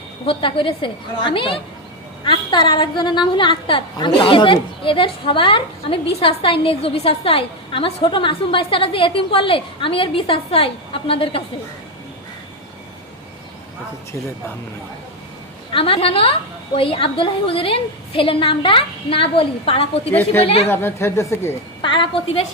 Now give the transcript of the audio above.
হত্যা করেছে। আমি আক্তার, আর একজনের নাম হলো আক্তার। আমি এদের সবার আমি বিচার চাই, ন্যায্য বিচার চাই। আমার ছোট মাসুম বাচ্চারা যে এতিম করলে আমি এর বিচার চাই আপনাদের কাছে। ছেলের নাম নাই। আমার যেন ওই আব্দুল্লাহ হুজুরের ছেলের নামটা না বলি, পাড়া প্রতিবেশী বলে। আপনার থ্রেট দিচ্ছে কে? পাড়া প্রতিবেশী।